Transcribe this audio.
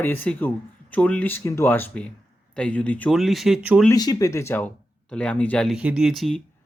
SAQ 40 কিন্তু আসবে। তাই যদি 40-এ 40ই পেতে চাও, তাহলে আমি যা লিখে দিয়েছি।